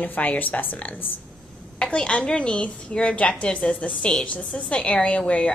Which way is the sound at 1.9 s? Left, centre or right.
Centre.